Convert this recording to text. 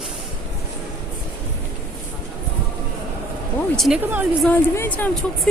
Oo, içi ne kadar güzel değil mi Ecem? Çok.